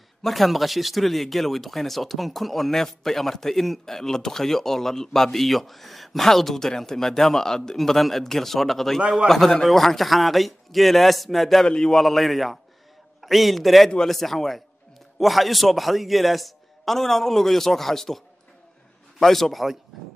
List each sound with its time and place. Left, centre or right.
0.2 s speech: centre
11.6 s a man's voice: centre
12.0 s speech: centre